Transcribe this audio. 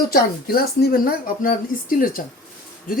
চান গ্লাস নেবেন না, আপনার স্টিলের চান যদি।